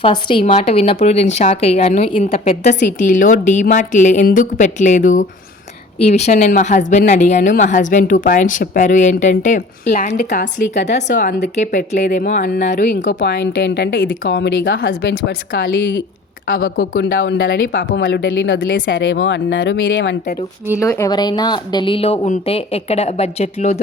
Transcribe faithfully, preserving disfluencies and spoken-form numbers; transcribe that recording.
First ఈ మాట విన్నప్పుడు నేను షాక్ అయ్యాను. ఇంత పెద్ద సిటీలో డీమార్ట్ ఎందుకు పెట్టలేదు? ఈ విషయం నేను మా హస్బెండ్ని అడిగాను. మా husband two points చెప్పారు. ఏంటంటే ల్యాండ్ కాస్ట్లీ కదా, సో అందుకే పెట్టలేదేమో అన్నారు. ఇంకో పాయింట్ ఏంటంటే ఇది కామెడీగా హస్బెండ్స్ పర్స్ ఖాళీ అవ్వకోకుండా ఉండాలని పాపం వాళ్ళు ఢిల్లీని వదిలేశారేమో అన్నారు. మీరేమంటారు? మీలో ఎవరైనా ఢిల్లీలో ఉంటే ఎక్కడ బడ్జెట్లో?